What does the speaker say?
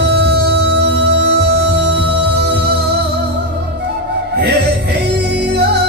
에헤이야.